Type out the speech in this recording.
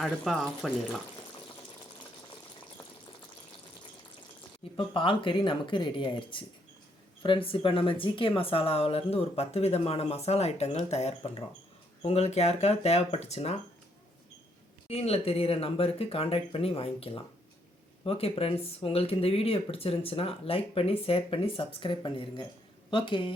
அடுப்பை ஆஃப் பண்ணிடலாம். இப்போ பால் கறி நமக்கு ரெடி ஆயிடுச்சு. ஃப்ரெண்ட்ஸ், இப்போ நம்ம ஜிகே மசாலாவிலேருந்து ஒரு 10 விதமான மசாலா ஐட்டங்கள் தயார் பண்ணுறோம். உங்களுக்கு யாருக்காவது தேவைப்பட்டுச்சுன்னா ஸ்க்ரீனில் தெரிகிற நம்பருக்கு காண்டாக்ட் பண்ணி வாங்கிக்கலாம். ஓகே ஃப்ரெண்ட்ஸ், உங்களுக்கு இந்த வீடியோ பிடிச்சிருந்துச்சுன்னா லைக் பண்ணி, ஷேர் பண்ணி, சப்ஸ்கிரைப் பண்ணிடுங்க. ஓகே.